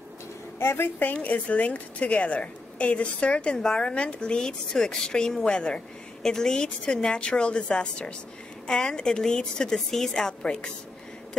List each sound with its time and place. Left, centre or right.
0.6 s a woman's voice: left
1.1 s a woman's voice: left